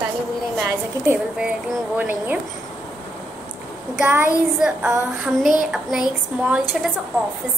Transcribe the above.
नहीं भूल गई, मैं आज के टेबल पर बैठी हूँ, वो नहीं है। गाइस हमने अपना एक स्मॉल छोटा सा ऑफिस।